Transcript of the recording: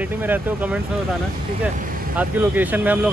में रहते हो कमेंट्स में बताना, ठीक है। आपकी लोकेशन में हम लोग।